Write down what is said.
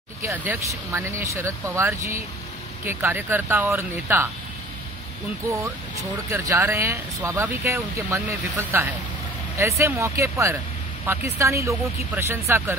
के अध्यक्ष माननीय शरद पवार जी के कार्यकर्ता और नेता उनको छोड़कर जा रहे हैं। स्वाभाविक है, उनके मन में विफलता है। ऐसे मौके पर पाकिस्तानी लोगों की प्रशंसा कर।